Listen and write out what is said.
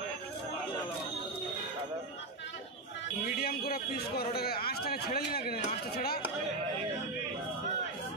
Medium করে piece কর, ওটাকে আঁশটাকে ছেড়ে না কেন? আঁশটা ছেড়া।